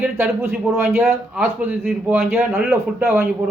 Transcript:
தடுப்பூசி போடுவாங்க, ஆஸ்பத்திரி தூக்கிட்டு போவாங்க, நல்ல ஃபுட்டாக வாங்கி போடுவாங்க.